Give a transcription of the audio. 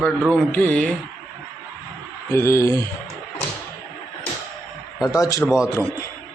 బెడ్రూమ్కి ఇది attached bathroom.